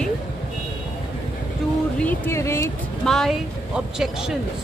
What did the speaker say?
To reiterate my objections.